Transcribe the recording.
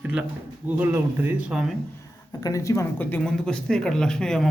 ఇట్లా గుహల్లో ఉంటుంది స్వామి. అక్కడి నుంచి మనం కొద్దిగా ముందుకు వస్తే ఇక్కడ లక్ష్మీ.